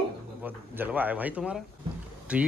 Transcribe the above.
बहुत जलवा है भाई तुम्हारा।